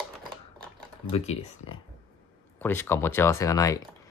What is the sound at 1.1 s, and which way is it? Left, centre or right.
Speech, centre.